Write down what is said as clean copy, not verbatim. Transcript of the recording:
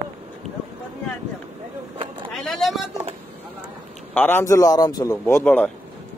आराम से लो, आराम से लो, बहुत बड़ा है।